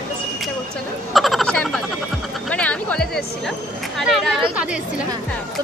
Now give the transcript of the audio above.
ইচ্ছা করছে না। শ্যামবাজারে, মানে আমি কলেজে এসেছিলাম আর এরা কাজে এসেছিলাম। হ্যাঁ। তো।